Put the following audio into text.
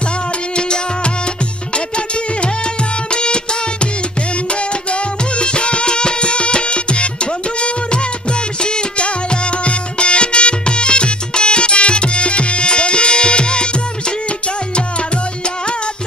সারিয়া, একা গৃহে আমি থাকি কেমনে গো মুর্শায়া। বন্ধু মুরে প্রেম শিখায়া, বন্ধু মুরে প্রেম শিখাইয়া রইয়া।